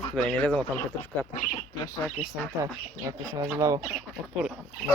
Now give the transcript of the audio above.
Tutaj nie wiedzą, tam pietruszka. Jeszcze jakieś są te, jak to się nazywało, otwory.